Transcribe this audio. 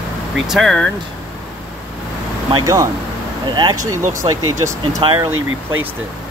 Returned my gun. It actually looks like they just entirely replaced it.